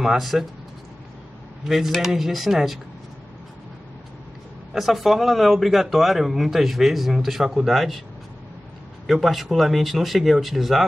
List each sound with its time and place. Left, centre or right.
0.0 s speech: centre
1.7 s speech: centre
4.7 s speech: centre
9.0 s speech: centre